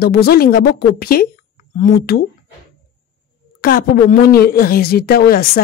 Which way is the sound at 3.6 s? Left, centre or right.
Left.